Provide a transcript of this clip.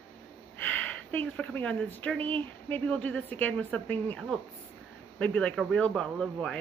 Thanks for coming on this journey. Maybe we'll do this again with something else. Maybe like a real bottle of wine.